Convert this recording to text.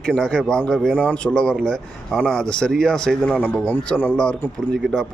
நகை வாங்க வேணான்னு சொல்ல வரல. ஆனால் அதை சரியாக செய்தனா நம்ம வம்சம் நல்லா இருக்கும், புரிஞ்சுக்கிட்டா.